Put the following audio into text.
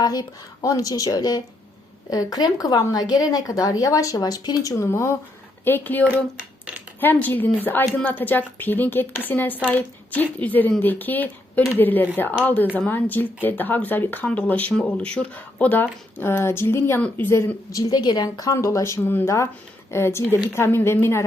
Sahip. Onun için şöyle krem kıvamına gelene kadar yavaş yavaş pirinç unumu ekliyorum. Hem cildinizi aydınlatacak peeling etkisine sahip, cilt üzerindeki ölü derileri de aldığı zaman ciltte daha güzel bir kan dolaşımı oluşur. O da cilde gelen kan dolaşımında cilde vitamin ve mineral.